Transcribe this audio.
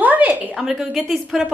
Love it. I'm going to go get these put up